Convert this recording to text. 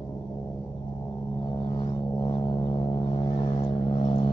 (no speech)